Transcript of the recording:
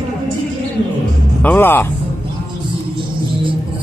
Vamos lá.